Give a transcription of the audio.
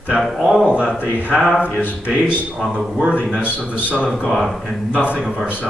That all that they have is based on the worthiness of the Son of God and nothing of ourselves.